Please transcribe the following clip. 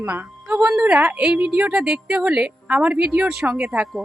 মা। তো বন্ধুরা, এই ভিডিওটা দেখতে হলে আমার ভিডিওর সঙ্গে থাকো।